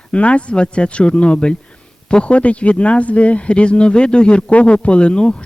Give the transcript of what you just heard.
Назва ця Чорнобиль походить від назви різновиду гіркого полину.